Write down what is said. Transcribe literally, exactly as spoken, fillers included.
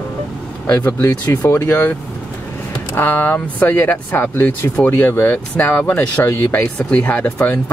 Over Bluetooth audio. Um, so yeah, that's how Bluetooth audio works. Now I want to show you basically how the phone